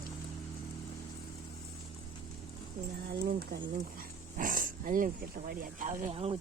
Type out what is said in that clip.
ಅಲ್ಲಿ ನಿಂತ್ಕ, ಅಲ್ಲಿ ನಿಂತ್ಕ, ಅಲ್ಲಿ ನಿಂತ್ಕ ಹೊಡಿ. ಯಾವ್ದು ಹಂಗು.